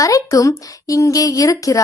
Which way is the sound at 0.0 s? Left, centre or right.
Left.